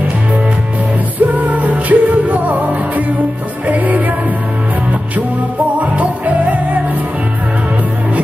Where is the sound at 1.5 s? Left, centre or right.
Right.